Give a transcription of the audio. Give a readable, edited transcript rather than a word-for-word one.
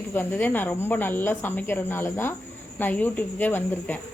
வந்ததே நான் ரொம்ப நல்லா சமைக்கிறதுனால தான் நான் யூடியூப்புக்கே வந்திருக்கேன்.